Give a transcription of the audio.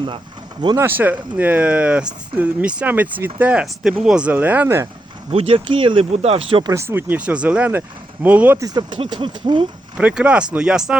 Вона ще місцями цвіте, стебло зелене, будяки, лебуда, все присутнє, все зелене, молотиться, тьфу-тьфу-тьфу, прекрасно. Я сам.